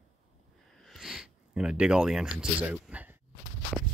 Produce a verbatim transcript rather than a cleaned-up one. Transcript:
I'm gonna dig all the entrances out.